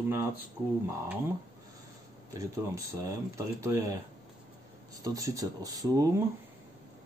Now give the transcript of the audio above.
18 mám, takže to dám sem. Tady to je 138.